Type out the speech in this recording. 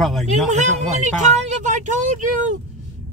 Like, how many times have I told you?